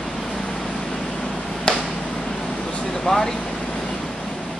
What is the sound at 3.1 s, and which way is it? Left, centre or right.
Speech, left.